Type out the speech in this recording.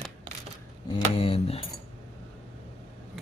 And